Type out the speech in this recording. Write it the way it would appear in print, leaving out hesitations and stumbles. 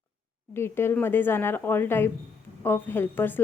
डिटेलमध्ये जाणार, all type of helpers.